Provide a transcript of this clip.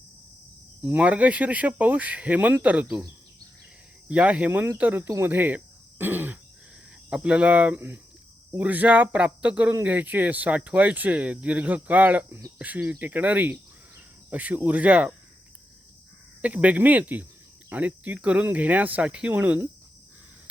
मार्गशीर्ष, पौष, हेमंत ऋतू. या हेमंत ऋतूमध्ये आपल्याला ऊर्जा प्राप्त करून घ्यायची, साठवायचे, दीर्घकाळ अशी टिकणारी अशी ऊर्जा एक बेगमी येते आणि ती करून घेण्यासाठी म्हणून.